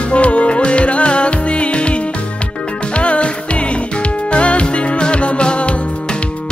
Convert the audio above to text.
Era así, así, así nada más.